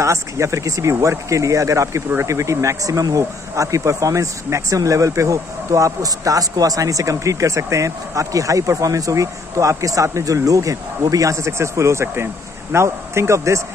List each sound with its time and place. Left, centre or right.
0.0 s speech: right